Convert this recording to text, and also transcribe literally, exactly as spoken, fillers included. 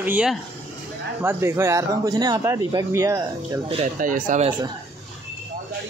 भैया मत देखो यार, तुम कुछ नहीं आता है। दीपक भैया चलते रहता है ये सब ऐसा।